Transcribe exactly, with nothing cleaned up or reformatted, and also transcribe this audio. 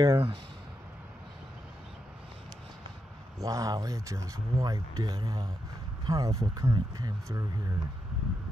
Wow, it just wiped it out. Powerful current came through here.